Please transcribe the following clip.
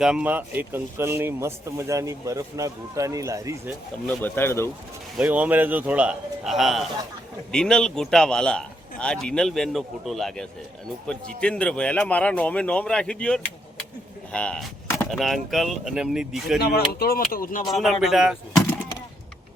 ગામમાં એક અંકલની મસ્ત મજાની બરફના ગોટાની લારી છે, તમને બતાડી દઉં. ભાઈ, ઓમ રહેજો થોડા. હા, ડિનલ ગોટાવાલા. આ ડિનલ બેનનો ફોટો લાગે છે અને ઉપર જીતેન્દ્રભાઈ. એટલે મારા નોમે નોમ રાખી દ્યો. હા, અને અંકલ અને એમની દીકરીઓ. શું નામ બેટા?